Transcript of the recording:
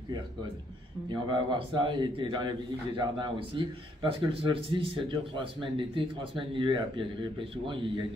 QR code. Et on va avoir ça, et dans la visite des jardins aussi, parce que le solstice, ça dure 3 semaines l'été, 3 semaines l'hiver. Puis souvent, il y a